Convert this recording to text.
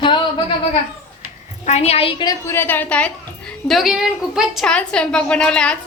हो, बघा बघा. आणि आई इकडे पुऱ्या तळतायत. दोघी मिळून खूपच छान स्वयंपाक बनवलाय आज.